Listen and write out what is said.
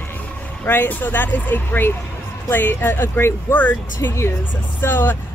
Right? So that is a great word to use. So